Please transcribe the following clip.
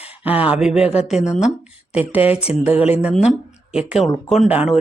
അവിവേകത്തിൽ നിന്നും തെറ്റായ ചിന്തകളിൽ നിന്നും ഒക്കെ ഉൾക്കൊണ്ടാണ്.